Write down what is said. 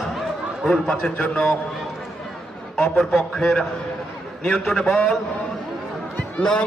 গোল পাঁচের জন্য অপর পক্ষের নিয়ন্ত্রণে বল। লং।